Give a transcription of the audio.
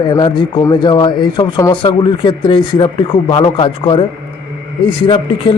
Energy কমে যাওয়া, এইসব সমস্যাগুলির ক্ষেত্রে এই সিরাপটি খুব ভালো কাজ করে। এই সিরাপটি খেলে।